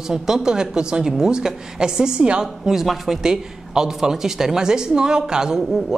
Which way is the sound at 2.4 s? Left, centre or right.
Centre.